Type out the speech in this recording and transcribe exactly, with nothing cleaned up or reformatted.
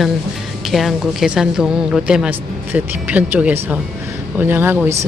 계양구 계산동 롯데마트 뒤편 쪽에서 운영하고 있습니다.